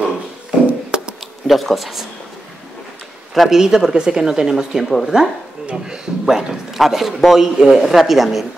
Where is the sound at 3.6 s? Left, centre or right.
Centre.